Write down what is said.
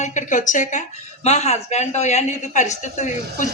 ఇక్కడికి వచ్చాక మా హస్బెండ్ నీది పరిస్థితి కొంచెం.